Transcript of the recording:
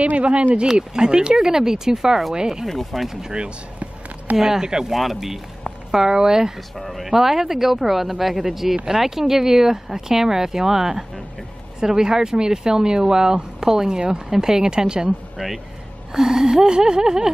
Jamie behind the Jeep. I think you're gonna be too far away. I'm gonna go find some trails. Yeah. I think I want to be far away. This far away. Well, I have the GoPro on the back of the Jeep, and I can give you a camera if you want. Okay. So it'll be hard for me to film you while pulling you and paying attention. Right.